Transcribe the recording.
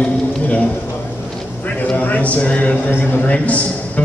You know, around this area drinking the drinks.